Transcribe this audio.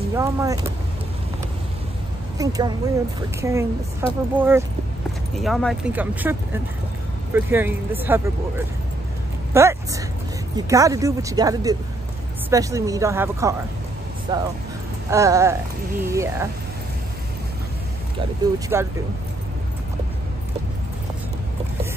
Y'all might think I'm weird for carrying this hoverboard, and y'all might think I'm tripping for carrying this hoverboard. But you gotta do what you gotta do, especially when you don't have a car. So, yeah. You gotta do what you gotta do.